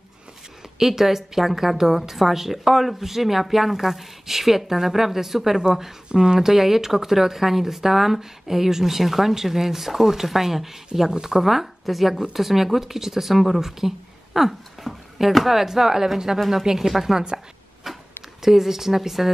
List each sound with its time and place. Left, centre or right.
0.7 s a woman's voice: centre
6.1 s a woman's voice: right
11.4 s a woman's voice: centre
17.9 s a sound: centre
18.4 s a woman's voice: centre